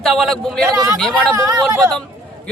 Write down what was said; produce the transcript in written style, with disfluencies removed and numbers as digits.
వాళ్ళకి భూములు ఇవ్వడం కోసం మేము ఆడ భూములు కోల్పోతాం.